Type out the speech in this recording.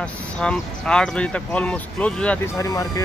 शाम 8 बजे तक ऑलमोस्ट क्लोज हो जाती है सारी मार्केट।